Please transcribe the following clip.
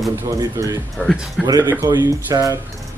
23 Hurts. What did they call you, Chad?